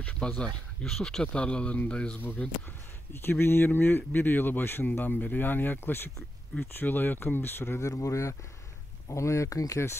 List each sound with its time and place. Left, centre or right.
0.0 s a sound: centre
0.9 s speech: centre
3.1 s speech: left
7.8 s speech: left